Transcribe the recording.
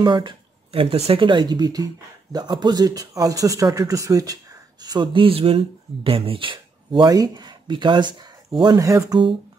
Mode and the second IGBT, the opposite also started to switch, so these will damage. Why? Because one have to